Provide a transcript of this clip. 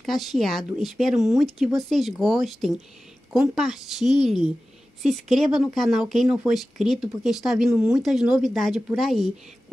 Cacheado. Espero muito que vocês gostem. Compartilhe. Se inscreva no canal quem não for inscrito, porque está vindo muitas novidades por aí.